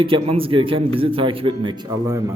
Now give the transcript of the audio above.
Tek yapmanız gereken bizi takip etmek. Allah'a emanet.